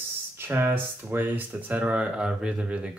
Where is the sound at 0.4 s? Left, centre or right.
Right.